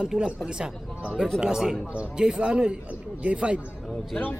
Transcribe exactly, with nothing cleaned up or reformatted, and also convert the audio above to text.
One two lang pag isa. Ganitong Pag isa, klase. one two. J ano, J five. Oh, J.